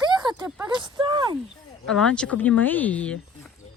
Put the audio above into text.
Дихати, перестань. Аланчик, обніми її.